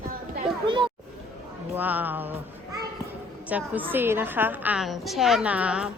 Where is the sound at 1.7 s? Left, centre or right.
Centre.